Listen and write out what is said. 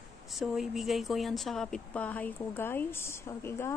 So, ibigay ko yan sa kapitbahay ko, guys. Okay, guys.